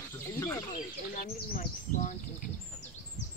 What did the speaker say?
İyi de önemli bir maç puan çünkü.